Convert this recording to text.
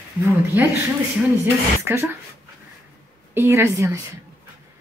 Вот, я решила сегодня сделать, скажу, и разденусь.